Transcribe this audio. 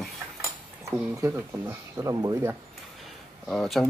Khung khiếc còn rất là mới đẹp. Trang.